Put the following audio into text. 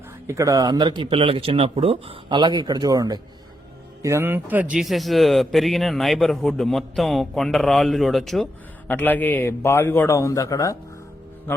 ఇక్కడ అందరికి పిల్లలకి చిన్నప్పుడు. అలాగే ఇక్కడ చూడండి, ఇదంతా జీసస్ పెరిగిన నైబర్హుడ్ మొత్తం కొండ రాళ్ళు చూడొచ్చు. అట్లాగే బావి కూడా ఉంది అక్కడ.